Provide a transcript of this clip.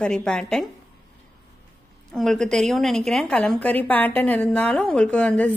Pattern உங்களுக்கு தெரியும்னு நினைக்கிறேன். கலம்கரி பேட்டர்ன் இருந்தாலும் உங்களுக்கு அந்த